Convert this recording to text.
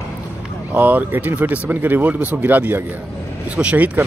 और 1857 के रिवोल्ट में इसको गिरा दिया गया, इसको शहीद कर।